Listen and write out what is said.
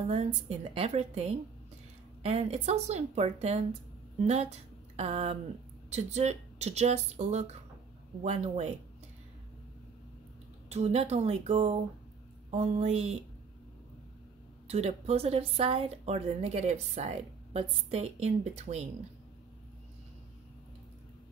Balance in everything. And it's also important not to just look one way, to not only go only to the positive side or the negative side, but stay in between.